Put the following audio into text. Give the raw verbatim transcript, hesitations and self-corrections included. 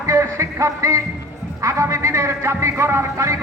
শিক্ষার্থী আগামী দিনের জাতি গড়ার কারিগর।